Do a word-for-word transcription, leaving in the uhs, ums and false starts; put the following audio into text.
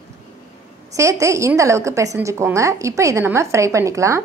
சேர்த்து இந்த அளவுக்கு பிசைஞ்சுக்கோங்க. இப்போ இதை நம்ம ஃப்ரை பண்ணிக்கலாம்.